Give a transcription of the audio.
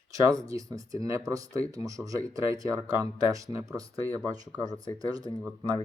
Час в дійсності непростий, тому що вже і третій аркан теж непростий. Я бачу, кажу, цей тиждень, от навіть.